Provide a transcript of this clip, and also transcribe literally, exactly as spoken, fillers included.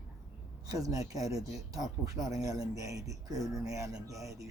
Hizmetkarıydı, takuşların elindeydi, köylünün elindeydi.